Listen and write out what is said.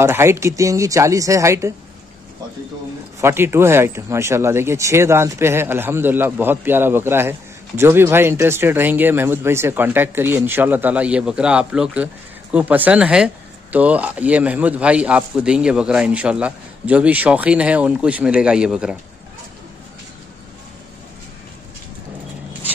और हाइट कितनी होंगी? 40 है हाइट, 42 है हाइट माशाल्लाह। देखिए 6 दांत पे है अल्हम्दुलिल्लाह, बहुत प्यारा बकरा है। जो भी भाई इंटरेस्टेड रहेंगे महमूद भाई से कांटेक्ट करिए इंशाअल्लाह ताला। ये बकरा आप लोग को पसंद है तो ये महमूद भाई आपको देंगे बकरा इंशाअल्लाह। जो भी शौकीन है उनको मिलेगा ये बकरा।